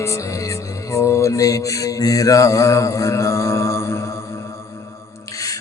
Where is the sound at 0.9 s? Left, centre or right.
Left.